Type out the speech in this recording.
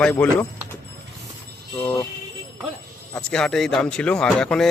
ভাই বললো। তো আজকে হাটে এই দাম ছিল। আর এখন।